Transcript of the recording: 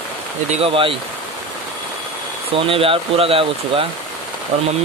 ये देखो भाई, सोने बिहार पूरा गायब हो चुका है। और मम्मी।